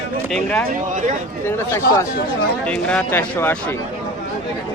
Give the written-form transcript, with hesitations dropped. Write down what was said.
টেংরা? টেংরা 480। টেংরা 480।